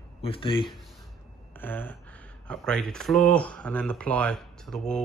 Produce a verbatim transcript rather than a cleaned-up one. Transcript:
With the uh, upgraded floor and then the ply to the wall.